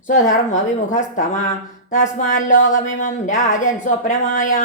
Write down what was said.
സ്വധർമ്മവിമുഖസ്തമാ. തസ്മാല്ലോകമിമം Rajan സ്വപ്നമായ.